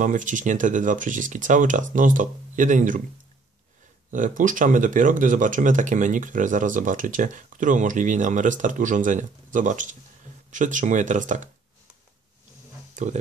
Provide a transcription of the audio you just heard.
Mamy wciśnięte te dwa przyciski cały czas, non-stop, jeden i drugi. Puszczamy dopiero, gdy zobaczymy takie menu, które zaraz zobaczycie, które umożliwi nam restart urządzenia. Zobaczcie. Przytrzymuję teraz tak. Tutaj.